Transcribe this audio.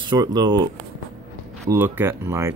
Short little look at my